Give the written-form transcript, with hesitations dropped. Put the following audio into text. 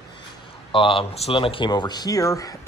So then I came over here.